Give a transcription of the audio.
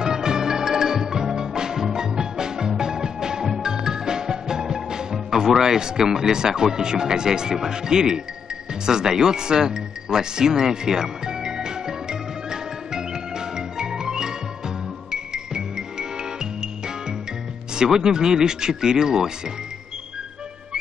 В Ураевском лесоохотничьем хозяйстве Башкирии создается лосиная ферма. Сегодня в ней лишь 4 лося.